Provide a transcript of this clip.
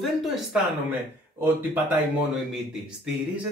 Δεν το αισθάνομαι ότι πατάει μόνο η μύτη. Στηρίζεται.